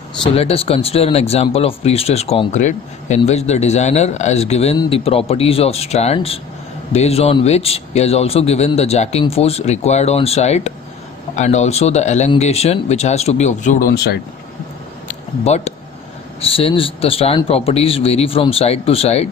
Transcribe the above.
So let us consider an example of prestressed concrete in which the designer has given the properties of strands, based on which he has also given the jacking force required on site and also the elongation which has to be observed on site. But since the strand properties vary from site to site,